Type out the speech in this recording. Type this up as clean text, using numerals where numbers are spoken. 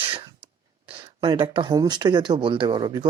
মানে এটা একটা হোমস্টে জাতীয় বলতে পারো।